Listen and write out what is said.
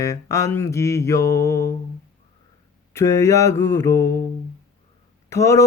안기어 죄악으로.